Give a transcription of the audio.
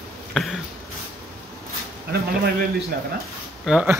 అంటే మళ్ళీ మళ్ళీ తీసినాకనా?